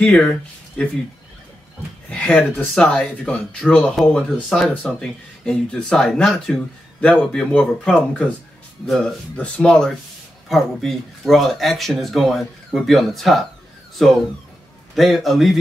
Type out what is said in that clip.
Here, if you had to decide if you're going to drill a hole into the side of something and you decide not to, that would be more of a problem because the smaller part would be where all the action is going would be on the top. So they alleviate.